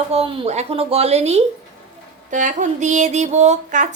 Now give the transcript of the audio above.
এরকম এখনো গলেনি। তো এখন দিয়ে দিব কাঁচা।